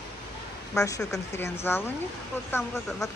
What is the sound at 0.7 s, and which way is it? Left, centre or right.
Speech, centre.